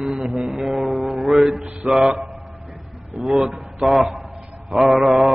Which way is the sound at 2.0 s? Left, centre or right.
Centre.